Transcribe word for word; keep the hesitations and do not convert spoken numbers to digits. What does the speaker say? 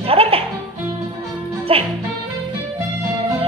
잘한다. 자.